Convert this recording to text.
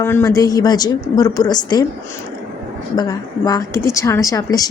गावांमध्ये ही भाजी भरपूर असते. बघा वा, किती छान अशा आपल्या.